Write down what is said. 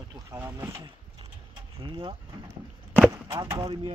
تو خراب نشه. چون هر باری.